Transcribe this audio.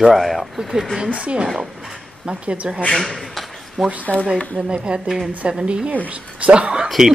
Dry out. We could be in Seattle. My kids are having more snow than they've had there in 70 years. So keep.